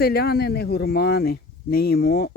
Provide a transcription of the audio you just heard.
Селяни не гурмани, не їмо.